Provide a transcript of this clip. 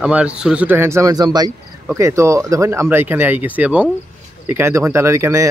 আমার ছোটো ছোটো হ্যান্ডসাম হ্যান্ডসাম ভাই। ওকে, তো দেখুন আমরা এখানে আই গেছি এবং এখানে দেখুন তারা এখানে।